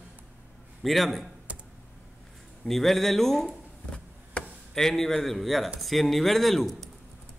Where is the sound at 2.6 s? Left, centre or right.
Centre.